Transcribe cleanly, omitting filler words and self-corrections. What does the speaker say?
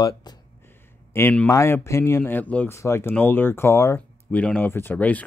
But in my opinion, it looks like an older car. We don't know if it's a race